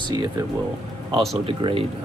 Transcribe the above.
See if it will also degrade.